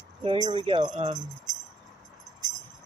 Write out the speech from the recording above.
So here we go.